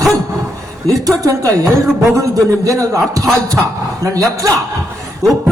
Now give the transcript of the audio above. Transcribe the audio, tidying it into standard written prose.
ಇಷ್ಟೋ ತನಕ ಎಲ್ಲರೂ ಬೊಗಳಿದ್ದು ನಿಮ್ಗೇನಾದ್ರು ಅರ್ಥ ಆಯ್ತಾ? ನನ್ನ ಯತ್ನ.